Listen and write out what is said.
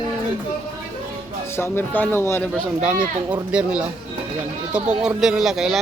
Sa Amerikano, mga divers, ang dami pong order nila. Ayan. Ito pong order nila, kailangan.